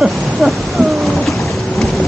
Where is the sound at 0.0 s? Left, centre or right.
Centre.